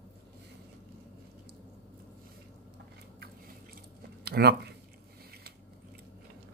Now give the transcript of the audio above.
Enak.